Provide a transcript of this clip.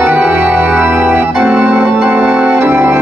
(no speech)